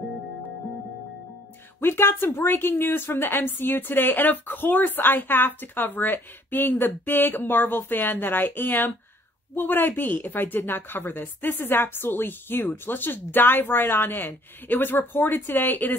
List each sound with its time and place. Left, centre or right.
1.8 s a woman's voice: left